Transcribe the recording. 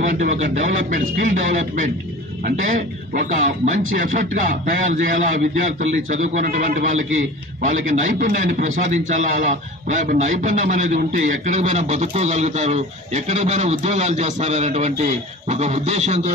ఒక development, skill development అంటే ఒక మంచి ఎఫెక్ట్ గా తయారు చేయాలా విద్యార్థుల్ని, చదువుకున్నటువంటి వాళ్ళకి నైపుణ్యాన్ని ప్రసాదించాలా. అలా నైపుణ్యం అనేది ఉంటే ఎక్కడికి పోయినా బతుక్కోగలుగుతారు, ఎక్కడికి పోయినా ఉద్యోగాలు చేస్తారు అనేటువంటి ఒక ఉద్దేశంతో.